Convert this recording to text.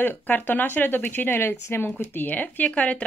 Cartonașele de obicei noi le ținem în cutie. Fiecare